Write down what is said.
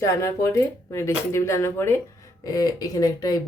আনার পরে, মানে ড্রেসিং টেবিল আনার পরে এখানে একটা।